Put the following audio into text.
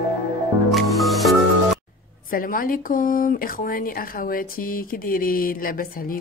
السلام عليكم اخواني اخواتي، كي دايرين؟ لاباس عليكم؟